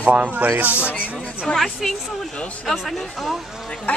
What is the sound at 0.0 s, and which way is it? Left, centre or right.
Speech, right.